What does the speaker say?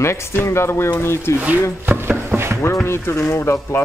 Next thing that we'll need to do, we'll need to remove that plastic.